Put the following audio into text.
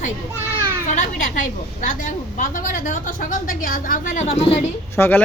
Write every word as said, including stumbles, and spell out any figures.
খাইবো, ছটা পিঠা খাইবো। রাতে বাজা করে দেওয়া তো সকাল থেকে আজ আজাইলা রামালাড়ি। সকালে।